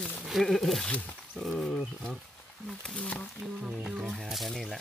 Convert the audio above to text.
เออ เอา หลบอยู่ หลบอยู่ หลบอยู่ ไปหาแถวนี้แหละ